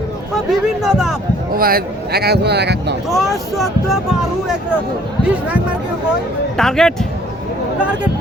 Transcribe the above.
বিভিন্ন দাম। ও ভাই, এক এক এক এক দাম। 10, 14, 12 একরকম, 20 ভাঙ মার কেউ কয়। টার্গেট? টার্গেট।